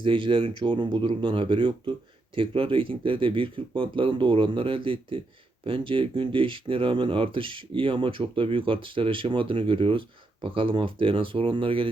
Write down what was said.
İzleyicilerin çoğunun bu durumdan haberi yoktu. Tekrar reytinglerde 1.40 bantlarında oranlar elde etti. Bence gün değişikliğine rağmen artış iyi ama çok da büyük artışlar yaşamadığını görüyoruz. Bakalım haftaya nasıl oranlar gelecek.